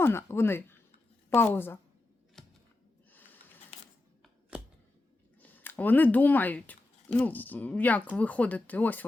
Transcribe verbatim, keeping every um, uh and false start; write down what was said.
Вони. Пауза. Вони думають, ну, як виходити, ось.